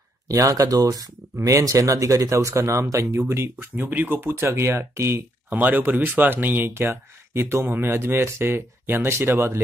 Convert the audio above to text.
यहाँ का जो मेन सेनाधिकारी था उसका नाम था न्यूबरी। उस न्यूबरी को पूछा गया कि हमारे ऊपर विश्वास नहीं है क्या कि तुम हमें अजमेर से या नसीराबाद ले।